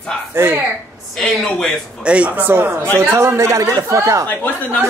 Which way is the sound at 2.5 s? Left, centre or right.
Right.